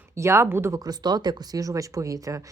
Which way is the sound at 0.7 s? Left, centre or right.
Right.